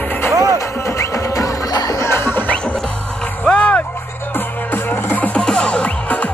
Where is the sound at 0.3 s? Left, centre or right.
Right.